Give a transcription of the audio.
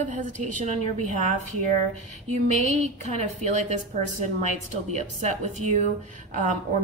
Of hesitation on your behalf here. You may kind of feel like this person might still be upset with you, or